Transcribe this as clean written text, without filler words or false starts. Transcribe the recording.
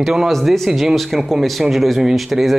Então nós decidimos que no comecinho de 2023 a